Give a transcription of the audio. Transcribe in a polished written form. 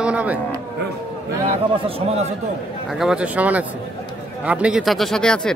কেমন হবে? আগা বছর সমান আছে তো। আগা বছর সমান আছে। আপনি কি চাচার সাথে আছেন?